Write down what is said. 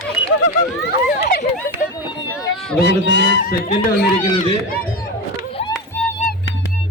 അതുപോലെ തന്നെ സെക്കൻഡ് വന്നിരിക്കുന്നത്.